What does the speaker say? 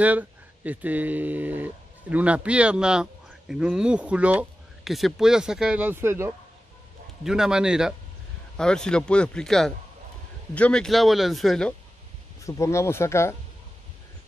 En una pierna, en un músculo, que se pueda sacar el anzuelo de una manera, a ver si lo puedo explicar. Yo me clavo el anzuelo, supongamos acá.